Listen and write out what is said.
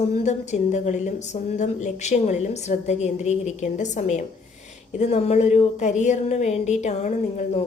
സ്വന്തം ചിന്തകളിലും സ്വന്തം ലക്ഷ്യങ്ങളിലും ശ്രദ്ധ കേന്ദ്രീകരിക്കേണ്ട സമയം. ഇത് നമ്മളൊരു കരിയറിന് വേണ്ടിയിട്ടാണ് നിങ്ങൾ.